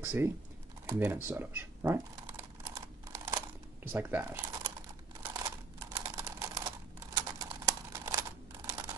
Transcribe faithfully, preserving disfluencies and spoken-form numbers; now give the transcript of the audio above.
E and then insert it, right? Just like that.